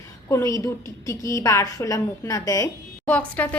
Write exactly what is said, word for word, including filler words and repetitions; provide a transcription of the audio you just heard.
কোনো ইঁদুর টিকটিকি বা আরশোলা মুখ না দেয়। বক্সটাতে।